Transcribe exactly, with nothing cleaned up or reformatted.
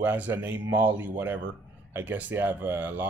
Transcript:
Has a name Molly, whatever. I guess they have a lot.